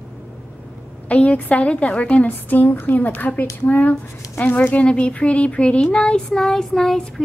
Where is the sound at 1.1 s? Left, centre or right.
Left.